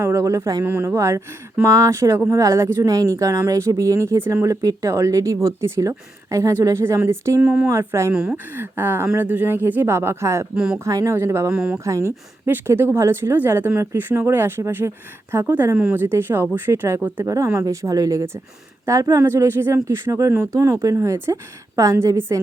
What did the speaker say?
আর ওরা বললো ফ্রাই মোমো নেবো। আর মা সেরকমভাবে আলাদা কিছু নেয়নি, কারণ আমরা এসে বিরিয়ানি খেয়েছিলাম বলে পেটটা অলরেডি ভর্তি ছিল। আর এখানে চলে এসেছে আমাদের স্টিম মোমো আর ফ্রাই মোমো। আমরা দুজনে খেয়েছি, বাবা মোমো খায় না, ওই জন্য বাবা মোমো খায়নি। বেশ খেতে খুব ভালো ছিল। যারা তোমরা কৃষ্ণনগরের আশেপাশে থাকো তারা মোমোজিতে এসে অবশ্যই ট্রাই করতে পারো, আমার বেশ ভালোই লেগেছে। তারপর আমরা চলে এসেছিলাম কৃষ্ণনগরে নতুন ওপেন হয়েছে পাঞ্জাবি।